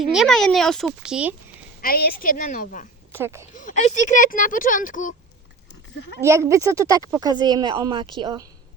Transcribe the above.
Nie ma jednej osóbki. Ale jest jedna nowa. Tak. Ej, secret na początku. Jakby co, to tak pokazujemy omaki, o.